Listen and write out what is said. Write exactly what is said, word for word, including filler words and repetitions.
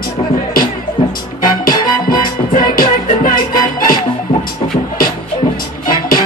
Take back the night.